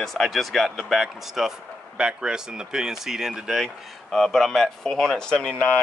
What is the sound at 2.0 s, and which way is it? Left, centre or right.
Speech, centre.